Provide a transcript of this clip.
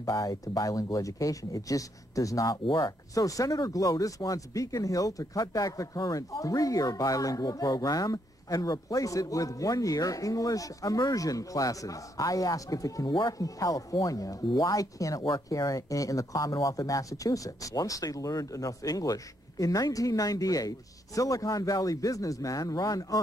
To bilingual education. It just does not work. So Senator Glodis wants Beacon Hill to cut back the current 3-year bilingual program and replace it with 1-year English immersion classes. I ask, if it can work in California, why can't it work here in the Commonwealth of Massachusetts? Once they learned enough English. In 1998, Silicon Valley businessman Ron